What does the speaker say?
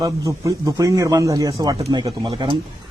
दुफळी निर्माण झाली असं वाटत नाही का तुम्हाला? कारण